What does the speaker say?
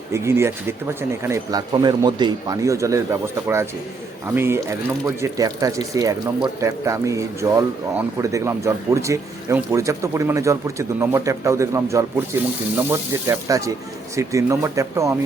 এগিয়ে নিয়ে যাচ্ছি। দেখতে পাচ্ছেন এখানে প্ল্যাটফর্মের মধ্যেই পানীয় জলের ব্যবস্থা করা আছে। আমি 1 নম্বর যে ট্যাপটা আছে সেই 1 নম্বর ট্যাপটা আমি জল অন করে দেখলাম জল পড়ছে এবং পর্যাপ্ত পরিমাণে জল পড়ছে। 2 নম্বর ট্যাপটাও দেখলাম জল পড়ছে এবং 3 নম্বর যে ট্যাপটা আছে সেই 3 নম্বর ট্যাপটাও আমি